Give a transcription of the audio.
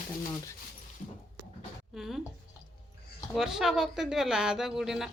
ನೋಡ್ರಿ. ವರ್ಷ ಹೋಗ್ತಿದ್ವಲ್ಲ ಅದ ಗುಡಿನ.